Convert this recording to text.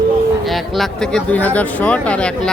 1 লাখ থেকে 2,000 শর্ট আর 1 লাখ।